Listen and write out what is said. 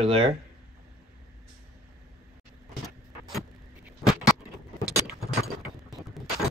There.